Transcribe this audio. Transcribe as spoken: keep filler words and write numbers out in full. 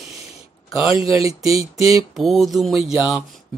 கால்களை தேய்த்தே போதுமையா.